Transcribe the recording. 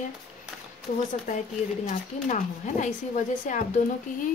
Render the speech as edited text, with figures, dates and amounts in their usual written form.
तो हो सकता है कि ये रीडिंग आपकी ना हो, है ना। इसी वजह से आप दोनों की ही।